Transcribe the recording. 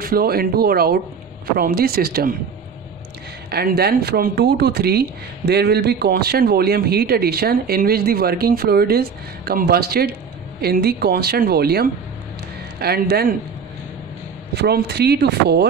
Flow into or out from the system. And then from 2 to 3 there will be constant volume heat addition in which the working fluid is combusted in the constant volume. And then from 3 to 4